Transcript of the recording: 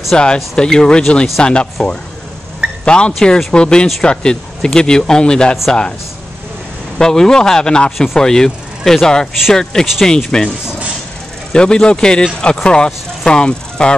Size that you originally signed up for. Volunteers will be instructed to give you only that size. What we will have an option for you is our shirt exchange bins. They'll be located across from our